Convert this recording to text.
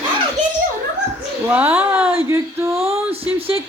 Geliyor robot. Vay Göktuğ Şimşek.